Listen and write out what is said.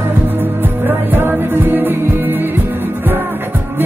В проеме двери, как.